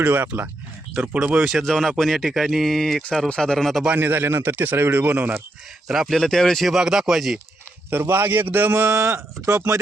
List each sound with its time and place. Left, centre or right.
0.0 s speech: right
1.5 s speech: centre
3.9 s speech: right
5.9 s speech: centre
6.7 s speech: centre
7.9 s speech: right
8.9 s speech: right